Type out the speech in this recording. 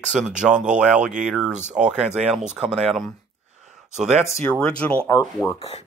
In the jungle, alligators, all kinds of animals coming at them. So that's the original artwork.